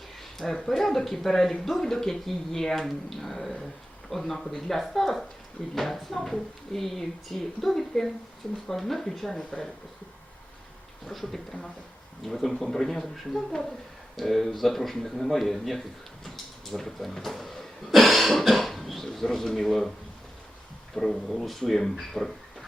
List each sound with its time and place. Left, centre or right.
0.2 s a woman's voice: centre
9.4 s speech: left
11.0 s a woman's voice: centre
16.7 s cough: centre
20.9 s a woman's voice: centre